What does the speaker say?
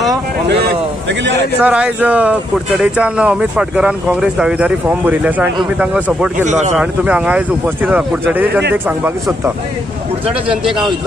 Sir, आयज कुडचडेच्यान अमित पाटकरान काँग्रेस दावेदारी form भरिल्ले आसा आनी तुमी तांकां सपोर्ट केल्लो आसा आनी तुमी हांगा आयज उपस्थित आसा. कुडचडे जनतेक सांगपाक सोदता? कुडचडे जनतेक हांव.